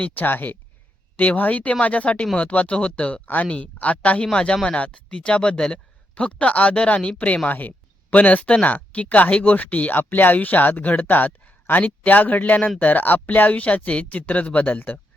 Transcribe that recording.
इच्छा आहे. तेव्हाही ते माझ्यासाठी महत्त्वाचं होतं आणि आताही माझ्या मनात तिच्याबद्दल फक्त आदर आणि प्रेम आहे. पण असतं ना की काही गोष्टी आपल्या आयुष्यात घडतात आणि त्या घडल्यानंतर आपल्या आयुष्याचे चित्रच बदलतं.